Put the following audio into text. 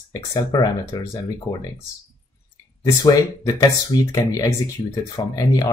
Excel parameters, and recordings. This way, the test suite can be executed from any